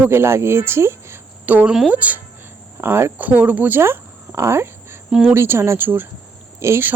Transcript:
ভোগে লাগিয়েছি তরমুজ আর খরবুজা আর মুড়ি চানাচুর। এই।